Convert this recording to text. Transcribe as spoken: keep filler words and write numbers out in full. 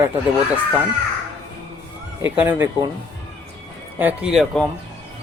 একটা দেবতা স্থান। এখানে দেখুন একই রকম।